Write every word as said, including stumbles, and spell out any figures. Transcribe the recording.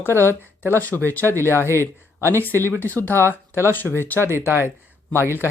करत त्याला शुभेच्छा दिल्या आहेत. अनेक सेलिब्रिटीसुद्धा त्याला शुभेच्छा देत आहेत. मागील काही.